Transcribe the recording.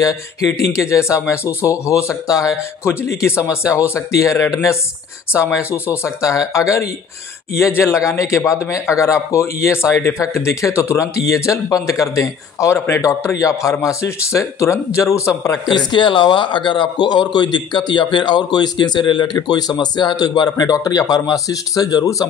है, हीटिंग के जैसा महसूस हो सकता है, खुजली की समस्या हो सकती है, रेडनेस सा महसूस हो सकता है। अगर ये जेल लगाने के बाद में अगर आपको ये साइड इफ़ेक्ट दिखे तो तुरंत ये जेल बंद कर दें और अपने डॉक्टर या फार्मासिस्ट से तुरंत ज़रूर संपर्क करें। इसके अलावा अगर आपको और कोई दिक्कत या फिर और कोई स्किन से रिलेटेड कोई समस्या है तो एक बार अपने डॉक्टर या फार्मासिस्ट से ज़रूर।